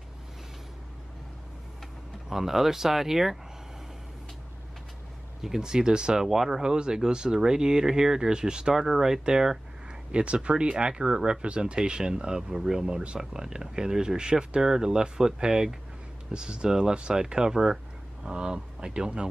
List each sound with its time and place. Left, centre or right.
2.2 s speech: centre
5.6 s speech: centre
8.7 s speech: centre
10.1 s speech: right